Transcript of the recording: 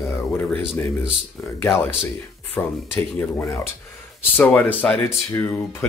Whatever his name is, Galaxy, from taking everyone out. So I decided to put